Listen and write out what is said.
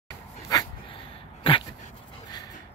Good.